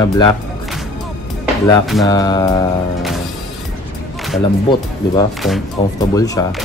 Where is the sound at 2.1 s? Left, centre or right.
Centre.